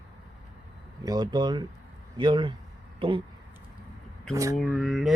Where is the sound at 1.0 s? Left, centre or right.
Centre.